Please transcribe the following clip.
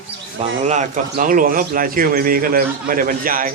บางลาดกับหนองหลวงครับรายชื่อไม่มีก็เลยไม่ได้บรรยาย